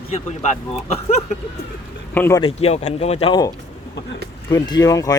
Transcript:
เฮียนผู้ใหญ่บ้านเงาะ มันบ่ได้เกี่ยวกันกับว่าเจ้า พื้นที่ของข่อย